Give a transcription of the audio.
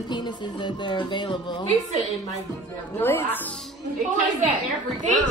Penises that they're available. He said it might be better. Which? It can't be every girl.